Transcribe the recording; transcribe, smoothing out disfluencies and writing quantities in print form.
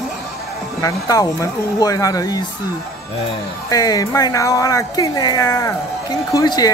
难道我们误会他的意思？哎，莫闹啊啦，紧的啊，紧开一个。